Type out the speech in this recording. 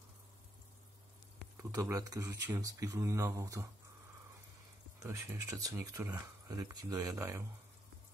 Tu tabletkę rzuciłem spirulinową, to się jeszcze co niektóre rybki dojadają.